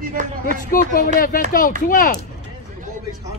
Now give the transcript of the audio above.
Good scoop over there, Vento. 2 out.